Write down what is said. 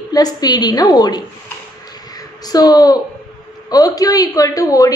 Plus பிடினா OD. So OQ equal to OD.